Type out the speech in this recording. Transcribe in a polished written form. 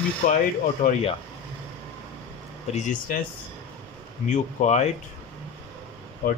Mucoid otorrhea, persistence mucoid.